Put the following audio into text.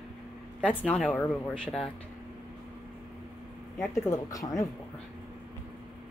That's not how herbivores should act. You act like a little carnivore.